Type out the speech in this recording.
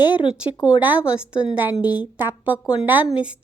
రుచి కూడా వస్తుందండి. తప్పకుండా మిస్.